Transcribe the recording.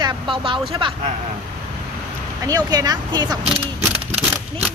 จะเบาๆใช่ป่ะ อ่า อันนี้โอเคนะ ทีสองที นิ่ง